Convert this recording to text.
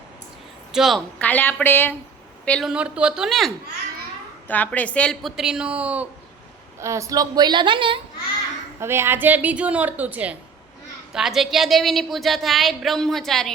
જો કાલે આપણે પેલું નોરતું હતું ને, તો આપણે શૈલપુત્રીનું શ્લોક બોલ્યા હતા ને. હવે આજે બીજું નોરતું છે, તો આજે કયા દેવીની પૂજા થાય? બ્રહ્મચારી.